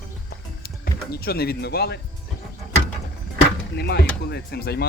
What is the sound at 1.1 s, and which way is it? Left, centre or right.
Speech, left.